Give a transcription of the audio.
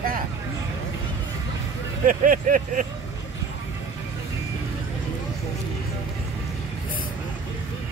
Cat.